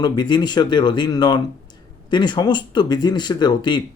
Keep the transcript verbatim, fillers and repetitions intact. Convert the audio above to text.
বিধিনিষেধের অধীন নন, তিনি সমস্ত বিধিনিষেধের অতীত।